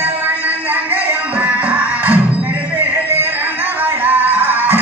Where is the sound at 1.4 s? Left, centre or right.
Right.